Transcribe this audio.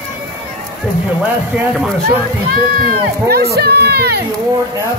This is your last chance for a 50-50. We'll pull the 50-50 award.